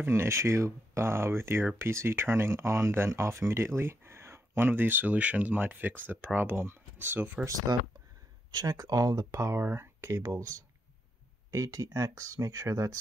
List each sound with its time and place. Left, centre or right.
0.1 s speech: right
4.6 s speech: right
7.7 s speech: right
8.6 s speech: right